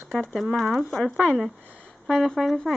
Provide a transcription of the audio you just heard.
Kartę mam, ale fajne. Fajne, fajne, fajne.